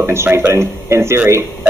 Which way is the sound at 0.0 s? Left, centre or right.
Right.